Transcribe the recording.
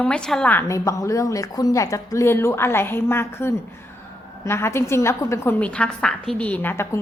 ไม่ฉลาดในบางเรื่องเลย คุณอยากจะเรียนรู้อะไรให้มากขึ้น นะคะ จริงๆแล้วคุณเป็นคนมีทักษะที่ดีนะ แต่คุณ